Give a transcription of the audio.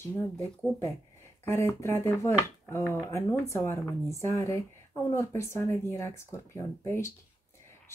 De cupe, care într-adevăr anunță o armonizare a unor persoane din Rac, Scorpion, Pești.